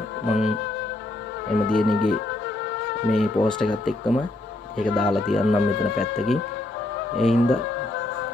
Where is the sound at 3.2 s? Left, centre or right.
Centre.